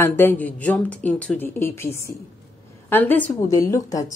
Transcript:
And then you jumped into the APC. And these people, they looked at